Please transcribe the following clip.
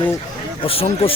অসংখ্য।